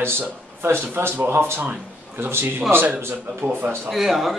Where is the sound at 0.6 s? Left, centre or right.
Right.